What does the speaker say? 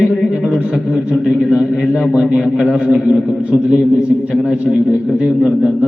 ഞങ്ങളോട് സഹകരിച്ചുകൊണ്ടിരിക്കുന്ന എല്ലാ മാന്യ കലാസ്നേഹികൾക്കും ശ്രുതിലയം മ്യൂസിക് ചങ്ങനാശ്ശേരിയുടെ ഹൃദയം നിറഞ്ഞ.